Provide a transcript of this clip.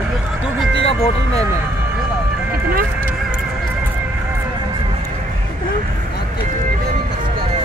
250 का बोतल में है। कितना? कितना?